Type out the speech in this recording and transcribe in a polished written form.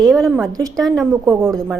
కేవలం అదృష్టాన్ని నమ్ముకోకూడదు. మన.